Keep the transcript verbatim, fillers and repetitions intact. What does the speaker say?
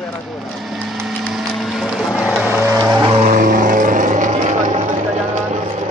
Aragona. Ha vinto l'italiano l'anno scorso.